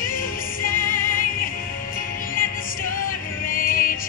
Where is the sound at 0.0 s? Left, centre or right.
Left.